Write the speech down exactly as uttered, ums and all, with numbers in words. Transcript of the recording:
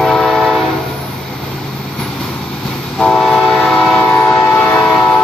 (no speech)